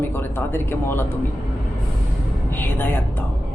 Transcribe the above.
করে, তাদেরকে মাওলা তুমি হেদায়াত দাও।